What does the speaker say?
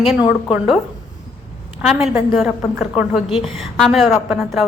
ಹಾಗೆ ನೋಡಿಕೊಂಡು ಆಮೇಲೆ ಬಂದು ಅವ್ರ ಅಪ್ಪನ ಕರ್ಕೊಂಡು ಹೋಗಿ, ಆಮೇಲೆ ಅವ್ರ ಅಪ್ಪನ ಹತ್ರ.